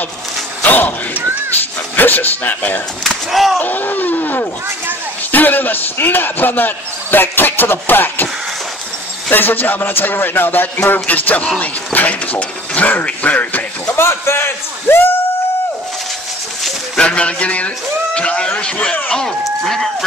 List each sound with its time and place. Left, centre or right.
0.6 s speech: left
3.0 s speech: centre
3.5 s a man's voice: left
9.3 s a man's voice: left
13.9 s speech: left
16.9 s music: left
18.8 s a man's voice: left
19.4 s speech: centre